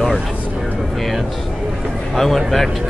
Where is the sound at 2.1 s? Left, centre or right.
Centre.